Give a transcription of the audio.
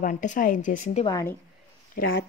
వంట సాయం చేసింది వాణి. రాత్రి.